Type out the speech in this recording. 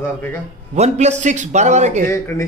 रुपए का। OnePlus 6 12 12 के।